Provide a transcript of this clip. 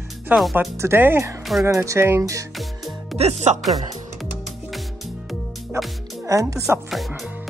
So, but today we're gonna change this sucker. Yep, and the subframe.